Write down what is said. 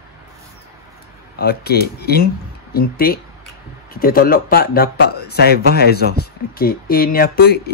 Okey, intake. Kita tolak part dapat saiz valve exhaust. Okey, A ni apa?